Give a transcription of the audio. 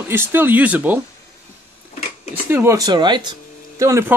It's still usable. It still works alright. The only problem